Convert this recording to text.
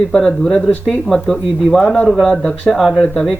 ದೂರದೃಷ್ಟಿ ಮತ್ತು ಈ ದಿವಾನರುಗಳ ದಕ್ಷ ಆಡಳಿತವೇ.